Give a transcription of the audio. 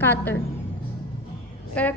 Cutter.